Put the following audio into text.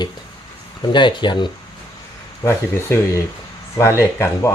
ก นำยายเทียน ว่าสิไปซื้ออีก ว่าเลขกันบ่